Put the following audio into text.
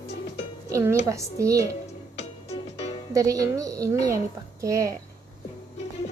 Ini pasti. Dari ini, ini yang dipakai.